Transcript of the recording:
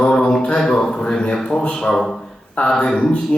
Wolą tego, który mnie posłał, abym nic nie